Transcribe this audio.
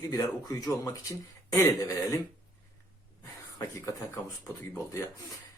Birer okuyucu olmak için el ele verelim. Hakikaten kamu spotu gibi oldu ya.